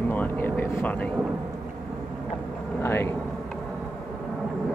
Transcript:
Might get a bit funny. Hey.